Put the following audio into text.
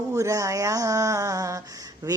राया.